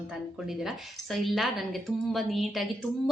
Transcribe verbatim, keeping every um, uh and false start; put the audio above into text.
ಅಂತ ಅಂದ್ಕೊಂಡಿದ್ದೀರಾ. ಸೊ ಇಲ್ಲ, ನನಗೆ ತುಂಬ ನೀಟಾಗಿ ತುಂಬ.